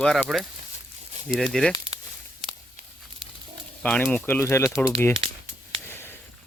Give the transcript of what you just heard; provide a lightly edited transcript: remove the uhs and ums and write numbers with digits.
ગુવાર આપણે ધીરે ધીરે પાણી મૂકેલું છે એટલે થોડું ભી.